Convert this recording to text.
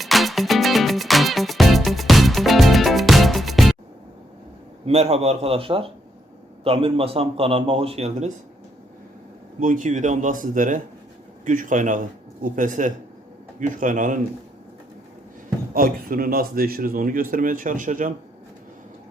Merhaba arkadaşlar. Tamir Masam kanalıma hoş geldiniz. Bugünkü videomda sizlere güç kaynağı UPS güç kaynağının aküsünü nasıl değiştiririz onu göstermeye çalışacağım.